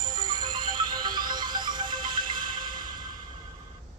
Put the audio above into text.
(no speech)